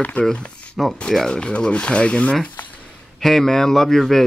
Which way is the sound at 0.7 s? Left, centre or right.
Centre.